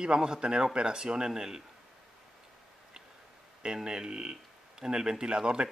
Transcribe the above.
Y vamos a tener operación en el ventilador de